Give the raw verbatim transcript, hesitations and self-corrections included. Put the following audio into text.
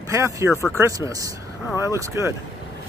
Path here for Christmas. Oh, that looks good.